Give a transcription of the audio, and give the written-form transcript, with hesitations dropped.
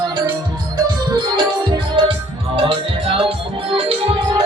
Hare Ram.